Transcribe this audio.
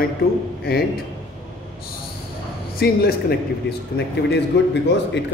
2 and seamless connectivity. So connectivity is good because it